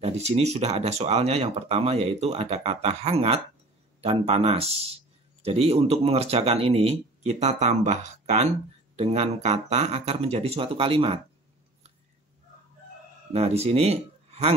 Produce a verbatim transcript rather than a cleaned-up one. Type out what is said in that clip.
Nah, di sini sudah ada soalnya. Yang pertama yaitu ada kata hangat dan panas. Jadi untuk mengerjakan ini kita tambahkan dengan kata agar menjadi suatu kalimat. Nah, di sini hangat.